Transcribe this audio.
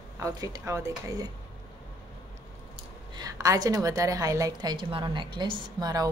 Outfit આવો દેખાય છે. આ છે ને વધારે હાઇલાઇટ થાય છે મારો નેકલેસ મારા.